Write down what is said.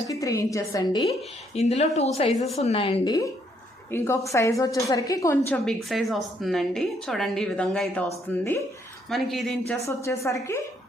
3 inches అండి. ఇందులో 2 sizes ఉన్నాయండి. ఇంకొక సైజ్ వచ్చేసరికి కొంచెం బిగ్ సైజ్ వస్తుందండి. చూడండి, ఈ విధంగా అయితే వస్తుంది మనకి. ఇది ఇంచెస్ వచ్చేసరికి.